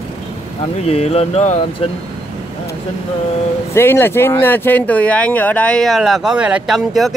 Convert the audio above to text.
Anh cái gì lên đó anh xin. Xin là xin tụi anh ở đây là có nghĩa là châm trước.